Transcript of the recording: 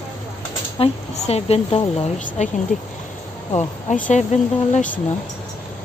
Ay, $7. Ay, hindi. Oh, ay, $7 na.